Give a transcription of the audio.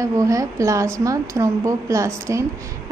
वो है plasma thromboplastin.